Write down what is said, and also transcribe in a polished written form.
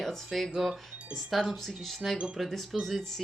Od swojego stanu psychicznego, predyspozycji.